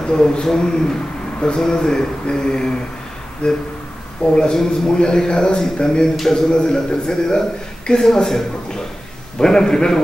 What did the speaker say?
Son personas de poblaciones muy alejadas y también personas de la tercera edad. ¿Qué se va a hacer, procurador? Bueno, en primer lugar,